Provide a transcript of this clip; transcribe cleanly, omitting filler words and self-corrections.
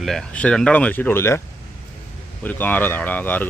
അല്ലേ? പക്ഷെ രണ്ടാളെ മരിച്ചിട്ടുള്ളൂ അല്ലേ? ഒരു കാറതാ അവിടെ, ആ കാറ്.